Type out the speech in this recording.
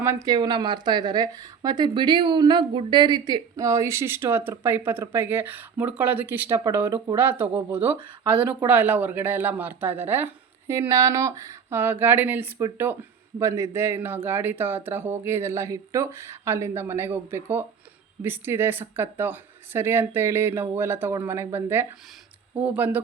ಸಾಮಂತಿಗೆ ಹೂವನ್ನ ಮಾರ್ತಾ ಇದ್ದಾರೆ. ಮತ್ತು ಬಿಡಿ ಹೂವನ್ನ ಗುಡ್ಡೆ ರೀತಿ ಇಷ್ಟಿಷ್ಟು 10 ರೂಪಾಯಿ, 20 ರೂಪಾಯಿಗೆ ಮುಡ್ಕೊಳ್ಳೋದಕ್ಕೆ ಇಷ್ಟಪಡೋರು ಕೂಡ ತೊಗೋಬೋದು. ಅದನ್ನು ಕೂಡ ಎಲ್ಲ ಹೊರ್ಗಡೆ ಎಲ್ಲ ಮಾರ್ತಾ ಇದ್ದಾರೆ. ಇನ್ನು ನಾನು ಗಾಡಿ ನಿಲ್ಲಿಸ್ಬಿಟ್ಟು ಬಂದಿದ್ದೆ. ಇನ್ನು ಗಾಡಿ ಹತ್ರ ಹೋಗಿ ಇದೆಲ್ಲ ಇಟ್ಟು ಅಲ್ಲಿಂದ ಮನೆಗೆ ಹೋಗಬೇಕು. ಬಿಸಿಲಿದೆ ಸಖತ್ತು. ಸರಿ ಅಂತೇಳಿ ನಾವು ಹೂವೆಲ್ಲ ತೊಗೊಂಡು ಮನೆಗೆ ಬಂದೆ. ಹೂವು ಬಂದು.